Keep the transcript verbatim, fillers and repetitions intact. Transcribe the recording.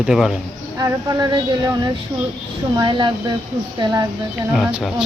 যেতে পারেন। আর পার্লারে গেলে অনেক সু- সময় লাগবে, খুঁজতে লাগবে, কেননা আচ্ছা, আচ্ছা।